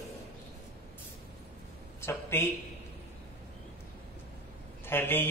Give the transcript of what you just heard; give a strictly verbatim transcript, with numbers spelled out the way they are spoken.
चपटी थैली।